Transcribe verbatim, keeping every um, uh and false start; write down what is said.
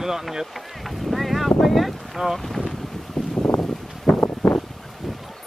Nothing yet. I halfway yet? No.